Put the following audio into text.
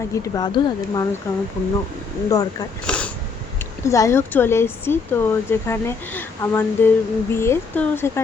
গিট বাঁধো, তাদের মনস্কামনা পূর্ণ দরকার। তো যাই হোক, চলে এসেছি তো যেখানে আমাদের বিয়ে, তো সেখানে।